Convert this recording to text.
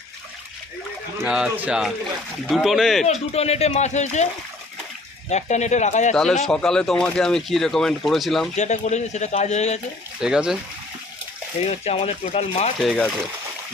আচ্ছা, দুটো নেট। দুটো নেটে মাছ হয়েছে, একটা নেটে রাখা যাচ্ছে না। তাহলে সকালে তোমাকে আমি কি রেকমেন্ড করেছিলাম? যেটা করেছি সেটা কাজ হয়ে গেছে। ঠিক আছে। এই হচ্ছে আমাদের টোটাল মাছ। ঠিক আছে।